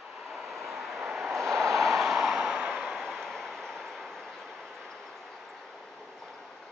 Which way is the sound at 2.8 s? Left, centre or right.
Centre.